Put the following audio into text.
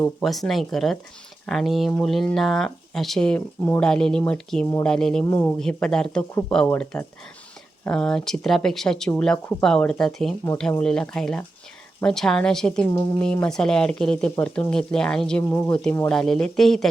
उपवास नाही करत. आणि मुलींना असे मोड आलेली मटकी, मोड आलेले मूग हे पदार्थ खूप आवडतात. चित्रापेक्षा चिऊला खूप आवडतात हे मोठ्या मुलीला खायला. मग छान असे ते मूग मी मसाले ॲड केले, ते परतून घेतले आणि जे मूग होते मोड आलेले तेही त्या.